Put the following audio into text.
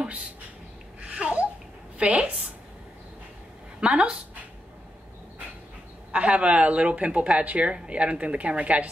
Face? Manos? I have a little pimple patch here. I don't think the camera catches.